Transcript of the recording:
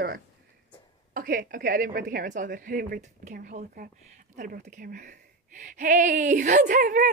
Okay, I didn't break the camera. It's all good. I didn't break the camera. Holy crap. I thought I broke the camera. Hey, Funtime.